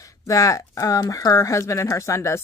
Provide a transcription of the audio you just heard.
that her husband and her son does.